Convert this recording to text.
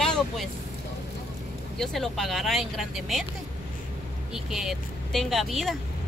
Pues Dios se lo pagará en grandemente y que tenga vida.